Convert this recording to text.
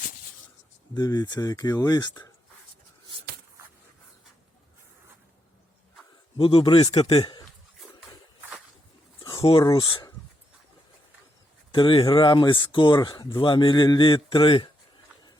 Дивіться, який лист. Буду бризкати Хорус 3 грами, скор 2 мл.